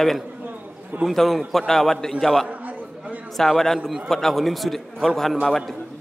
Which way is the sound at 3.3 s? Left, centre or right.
Centre.